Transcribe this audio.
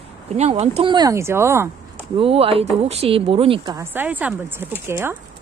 그냥 원통 모양이죠. 요 아이도 혹시 모르니까 사이즈 한번 재볼게요.